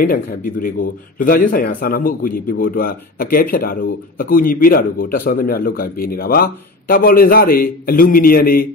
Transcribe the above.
တန်ခံပြည်သူတွေကို လူသားချင်းဆိုင်ရာစာနာမှုအကူအညီပေးဖို့အတွက် အကဲဖြတ်တာတို့ အကူအညီပေးတာတို့ကို တက်ဆွမ်းသမျှလုပ်ကိုင်ပေးနေတာပါ။ တာပေါ်လင်စတွေ အလူမီနီယံတွေ